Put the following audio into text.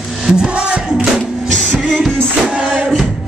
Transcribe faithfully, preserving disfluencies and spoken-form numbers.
What she said.